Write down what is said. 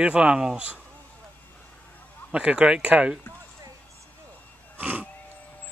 Beautiful animals. Make a great coat.